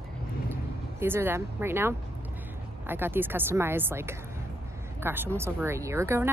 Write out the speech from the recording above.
These are them right now. I got these customized like, gosh, almost over a year ago now.